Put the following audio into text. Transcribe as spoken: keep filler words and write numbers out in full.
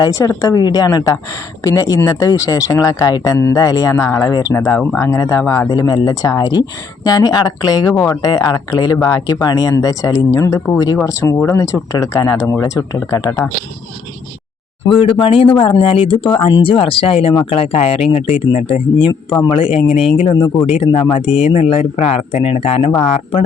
എടുത്ത വീഡിയോ ആണ് കേട്ടോ. പിന്നെ ഇന്നത്തെ വിശേഷങ്ങളൊക്കെ ആയിട്ട് എന്തായാലും ഞാൻ നാളെ വരുന്നതാവും. അങ്ങനെ ദാ വാതിൽ മെല്ലെ ചാരി ഞാൻ അടുക്കളയ്ക്ക് പോട്ടെ. അടുക്കളയിൽ ബാക്കി പണി എന്താ വെച്ചാൽ ഇനിയുണ്ട് പൂരി കുറച്ചും കൂടെ ഒന്ന് ചുട്ടെടുക്കാൻ, അതും കൂടെ ചുട്ടെടുക്കട്ടെ കേട്ടോ. വീട് പണി എന്ന് പറഞ്ഞാൽ ഇതിപ്പോൾ അഞ്ച് വർഷമായില്ലേ മക്കളെ കയറി ഇങ്ങോട്ട് ഇരുന്നിട്ട്. ഇനിയിപ്പോൾ നമ്മൾ എങ്ങനെയെങ്കിലും ഒന്ന് കൂടി ഇരുന്നാൽ മതിയെന്നുള്ള ഒരു പ്രാർത്ഥനയാണ്. കാരണം വാർപ്പ്.